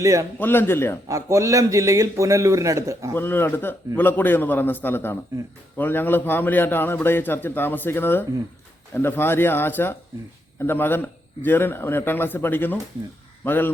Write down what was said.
ജില്ലയാണ്? കൊല്ലം ജില്ലയാണ്. കൊല്ലം ജില്ലയിൽ പുനലൂരിനടുത്ത്. പുനലൂരടുത്ത് വിളക്കുടി എന്ന് പറയുന്ന സ്ഥലത്താണ്. അപ്പോൾ ഞങ്ങൾ ഫാമിലിയായിട്ടാണ് ഇവിടെ ഈ ചർച്ചിൽ താമസിക്കുന്നത്. എന്റെ ഭാര്യ ആശ, എന്റെ മകൻ ജെറിൻ, അവൻ 8ാം ക്ലാസ്സിൽ പഠിക്കുന്നു. മകൾ